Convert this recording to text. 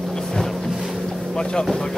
Ma çand.